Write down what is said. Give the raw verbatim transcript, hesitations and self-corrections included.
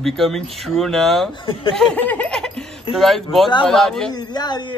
Becoming true now. तो guys, बहुत मजा आ रही है। आ रही है।